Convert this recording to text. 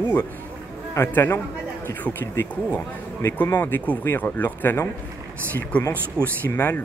Un talent qu'il faut qu'ils découvrent, mais comment découvrir leur talent s'ils commencent aussi mal?